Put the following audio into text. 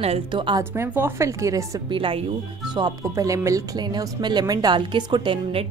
तो आज मैं वॉफल की रेसिपी लाई हूँ। सो आपको पहले मिल्क लेना है, उसमें लेमन डाल के इसको 10 मिनट।